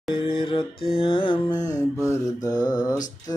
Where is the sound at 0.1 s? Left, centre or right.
Left.